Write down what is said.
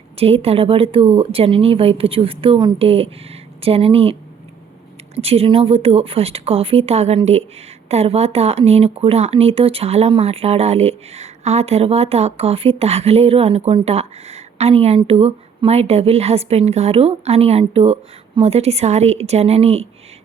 జై తడబడుతూ జనని వైపు చూస్తూ ఉంటే జనని చిరునవ్వుతూ, ఫస్ట్ కాఫీ తాగండి, తర్వాత నేను కూడా నీతో చాలా మాట్లాడాలి, ఆ తర్వాత కాఫీ తాగలేరు అనుకుంటా అని అంటూ, my devil husband గారు అని అంటూ మొదటిసారి జనని.